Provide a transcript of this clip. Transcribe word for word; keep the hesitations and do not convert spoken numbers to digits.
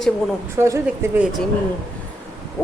বোনো, সরাসরি দেখতে পেয়েছে মিনু।